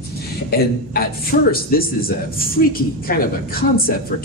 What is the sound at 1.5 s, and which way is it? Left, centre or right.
Speech, left.